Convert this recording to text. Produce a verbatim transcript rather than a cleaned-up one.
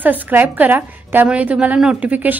Subscribe करा, त्यामुळे तुम्हाला नोटिफिकेशन.